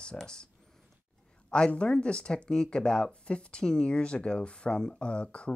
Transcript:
I learned this technique about 15 years ago from a